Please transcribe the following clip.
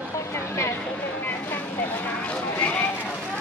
คนหนึ่งจ้ะ ชุดหนึ่งงานช่างแต่ละร้าน